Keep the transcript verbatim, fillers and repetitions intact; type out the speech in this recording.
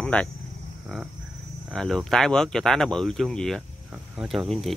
Đây. Đó. À, lượt tái bớt cho tái nó bự chứ không gì á. Đó, cho quý anh chị.